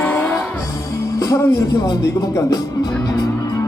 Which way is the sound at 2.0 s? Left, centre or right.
Left.